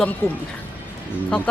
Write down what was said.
วมกลุ่มค่ะ เขาก็